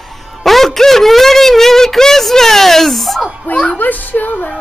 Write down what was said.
Oh, good morning. Merry Christmas. We wish you.